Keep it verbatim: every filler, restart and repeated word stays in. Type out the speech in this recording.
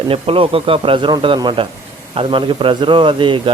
నిప్పలు ఒక్కొక్క ప్రెజర్ ఉంటుంది అనమాట. అది మనకి ప్రెజరు అది.